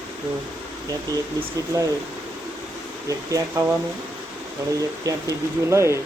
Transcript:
તો ત્યાંથી એક બિસ્કિટ લઈ, એક ત્યાં ખાવાનું, વળી એક ત્યાંથી બીજું લઈ.